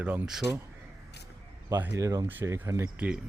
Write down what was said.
অংশ, বাহিরের অংশে এখানে একটি।